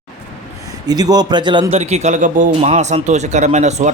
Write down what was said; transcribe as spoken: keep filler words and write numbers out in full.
ఇదిగో ప్రజలందరికీ కలగబోవు మహా సంతోషకరమైన సువార్త.